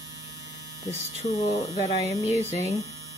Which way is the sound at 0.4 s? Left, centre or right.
Right.